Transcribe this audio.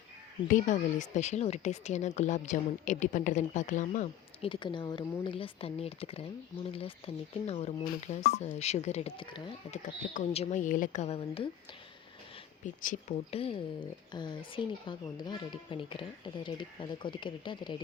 Deepavali special ஒரு டேஸ்டியான குலாப் ஜாமுன் எப்படி பண்ணுறதுன்னு பார்க்கலாமா? இதுக்கு நான் ஒரு 3 கிளாஸ் தண்ணி எடுத்துக்கிறேன். 3 கிளாஸ் தண்ணிக்கு நான் ஒரு 3 கிளாஸ் சுகர் எடுத்துக்கிறேன். அதுக்கப்புறம் கொஞ்சமாக ஏலக்காவை வந்து பிச்சு போட்டு சீனி பாகு வந்து தான் ரெடி பண்ணிக்கிறேன். அதை கொதிக்க விட்டு அதை ரெடி.